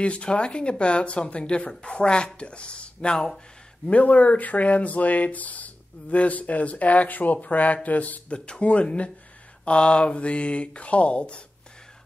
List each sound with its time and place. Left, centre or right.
0.0 s speech: left
3.9 s speech: left
8.3 s speech: left